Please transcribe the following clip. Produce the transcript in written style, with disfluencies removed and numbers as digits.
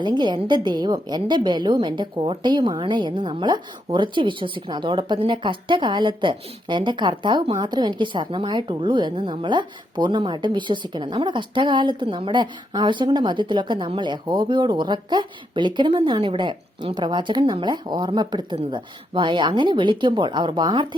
അല്ലെങ്കിൽ എന്റെ ദൈവം എന്റെ ബലവും എന്റെ കോട്ടയുമാണ് എന്ന് നമ്മൾ ഉറച്ചു വിശ്വസിക്കണം. അതോടൊപ്പം തന്നെ കഷ്ടകാലത്ത് എന്റെ കർത്താവ് മാത്രം എനിക്ക് ശരണമായിട്ടുള്ളൂ എന്ന് നമ്മൾ പൂർണ്ണമായിട്ടും വിശ്വസിക്കണം. നമ്മുടെ കഷ്ടകാലത്ത് നമ്മുടെ ആവശ്യങ്ങളുടെ മധ്യത്തിലൊക്കെ നമ്മൾ യഹോവയോട് ഉറക്കെ വിളിക്കണമെന്നാണ് ഇവിടെ പ്രവാചകൻ നമ്മളെ ഓർമ്മപ്പെടുത്തുന്നത്. അങ്ങനെ വിളിക്കുമ്പോൾ അവർ